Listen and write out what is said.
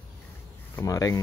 Kemarin.